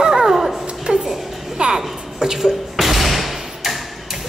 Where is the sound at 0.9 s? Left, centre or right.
Right.